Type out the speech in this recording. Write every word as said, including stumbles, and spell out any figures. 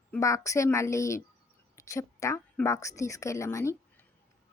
బాక్సే మళ్ళీ చెప్తా బాక్స్ తీసుకెళ్ళమని.